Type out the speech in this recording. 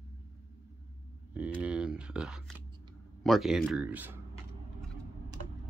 And Mark Andrews.